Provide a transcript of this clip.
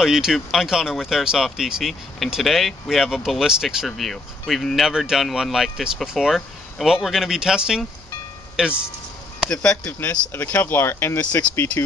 Hello YouTube, I'm Connor with AirsoftDC, and today we have a ballistics review. We've never done one like this before, and what we're going to be testing is the effectiveness of the Kevlar and the 6B2